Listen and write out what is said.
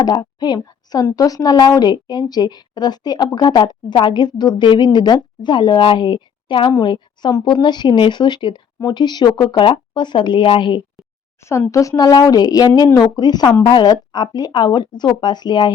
दादा फेम संतोष नलावडे यांचे रस्ते अपघातात जागीच दुर्दैवी निधन झालं आहे. त्यामुळे संपूर्ण सिनेसृष्टीत मोठी शोककळा पसरली आहे. संतोष नलावडे यांनी नोकरी सांभाळत आपली आवड जोपासली आहे.